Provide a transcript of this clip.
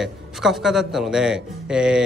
ふかふかだったので、